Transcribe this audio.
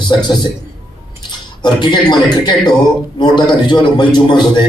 Success. ಅವ್ರು cricket ಮನೆ cricket ನೋಡಿದಾಗ ನಿಜವಾಗ್ಲೂ ಮೈ ಜುಮ್ ಅನ್ಸುತ್ತೆ.